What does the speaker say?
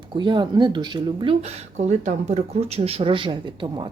Я не дуже люблю, коли там перекручуєш рожеві томати.